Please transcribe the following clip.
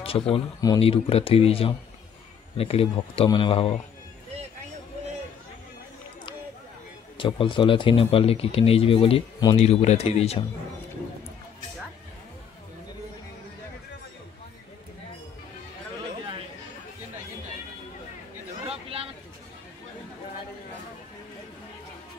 ଚପଲ ମନ୍ଦିର ଉପରେ ଥୋଇ ଦେଇଛନ୍। କେଡ଼େ ଭକ୍ତ ମାନେ ଭାବ। ଚପଲ ତଲେ ଥୋଇ ନାଇଁ ପାରଲେ କିଏ କିଏ ନେଇଯିବେ ବୋଲି ମନ୍ଦିର ଉପରେ ଥୋଇ ଦେଇଛନ୍।